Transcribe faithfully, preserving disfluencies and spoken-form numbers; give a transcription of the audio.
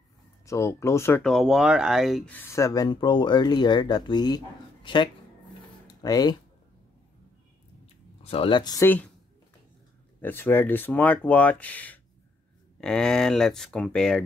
So closer to our i seven Pro earlier that we checked. Okay, so let's see. Let's wear the smartwatch and let's compare.